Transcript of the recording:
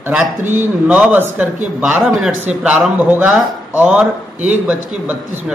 रात्रि 9:12 से प्रारंभ होगा और 1:32।